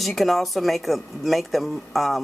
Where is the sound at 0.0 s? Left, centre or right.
Centre.